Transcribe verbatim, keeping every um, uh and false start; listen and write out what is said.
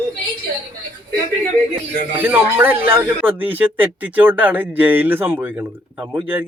പക്ഷെ നമ്മളെല്ലാവരും പ്രതീക്ഷ തെറ്റിച്ചുകൊണ്ടാണ് ജയിലിൽ സംഭവിക്കുന്നത്. നമ്മൾ വിചാരിക്കും.